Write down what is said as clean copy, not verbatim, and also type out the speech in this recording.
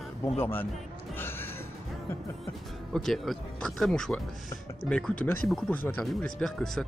Bomberman. Ok, très très bon choix. Mais écoute, merci beaucoup pour cette interview, j'espère que ça